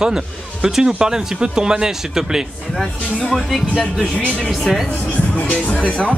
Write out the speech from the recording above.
Peux-tu nous parler un petit peu de ton manège, s'il te plaît? Eh ben, c'est une nouveauté qui date de juillet 2016, donc elle est toute récente.